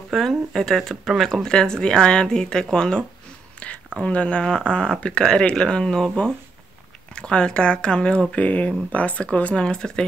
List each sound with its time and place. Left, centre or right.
0.1 s speech: centre